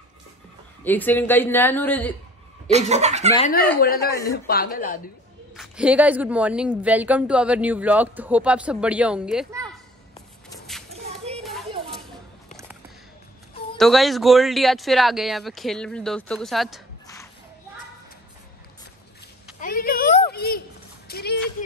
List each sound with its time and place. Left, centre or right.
0.8 s a woman's voice: centre
2.7 s speech: centre
3.3 s a woman's voice: left
5.6 s a woman's voice: centre
10.9 s a sound: centre
13.7 s a woman's voice: centre
19.6 s a sound: left